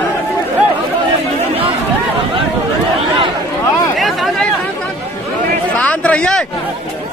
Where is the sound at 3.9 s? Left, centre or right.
Centre.